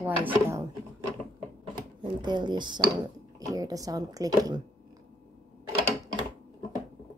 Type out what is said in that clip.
Twice down until you hear the sound clicking.